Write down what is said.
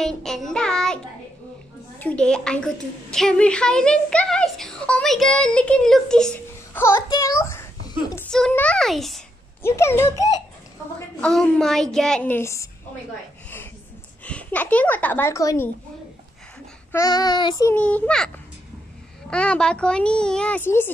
And like. Today I go to Cameron Highland, guys. Oh my god, look this hotel. It's so nice. You can look it. Oh my goodness. Oh my god. Nak tengok tak balkoni? Ha, sini, Mak. Ah, balkoni. Ha, sini.